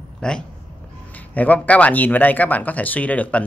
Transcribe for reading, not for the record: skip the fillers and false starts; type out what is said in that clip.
Đấy. Thì các bạn nhìn vào đây các bạn có thể suy ra được tần.